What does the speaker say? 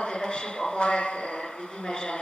Ve všech oborech vidíme ženy.